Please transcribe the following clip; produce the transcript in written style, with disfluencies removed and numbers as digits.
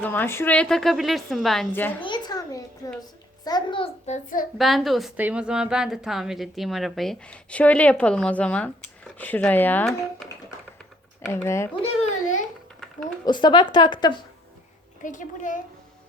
Zaman şuraya takabilirsin bence. Sen niye tamir etmiyorsun? Sen de ustasın. Ben de ustayım. O zaman ben de tamir edeyim arabayı. Şöyle yapalım o zaman. Şuraya. Evet. Bu ne böyle? Bu. Usta bak taktım. Peki bu ne?